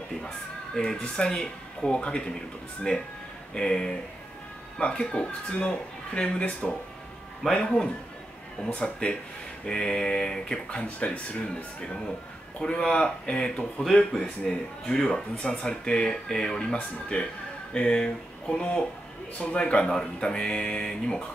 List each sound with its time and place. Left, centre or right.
0.7 s speech: centre
7.4 s speech: centre
8.7 s speech: left
9.7 s speech: centre
10.7 s speech: left; by 14.6 s centre
14.9 s speech: centre